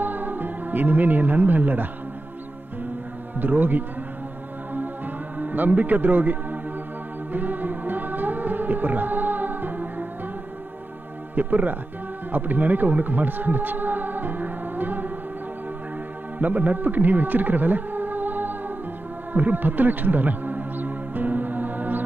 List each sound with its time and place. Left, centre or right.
0.0 s speech: right
3.3 s a man's voice: right
4.7 s music: right
11.3 s a man's voice: right
12.3 s music: right
16.3 s speech: right
19.3 s music: right